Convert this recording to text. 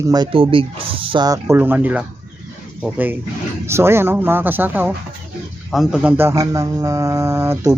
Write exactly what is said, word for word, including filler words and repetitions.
May tubig sa kulungan nila. Okay. So ayan oh, mga kasaka oh. Ang kagandahan ng ah, tubig.